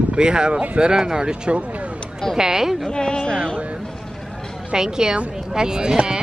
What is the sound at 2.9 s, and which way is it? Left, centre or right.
Speech, left.